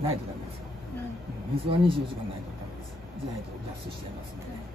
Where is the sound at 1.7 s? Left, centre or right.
Centre.